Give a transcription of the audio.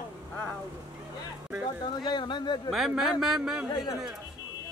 Ma'am ma'am ma'am ma'am.